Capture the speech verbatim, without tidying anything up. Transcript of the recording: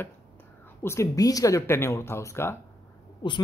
उसके बीच का जो टेन्योर था उसका, उसमें।